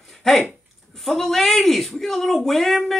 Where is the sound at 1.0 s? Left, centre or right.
Centre.